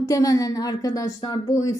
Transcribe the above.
Muhtemelen arkadaşlar bu.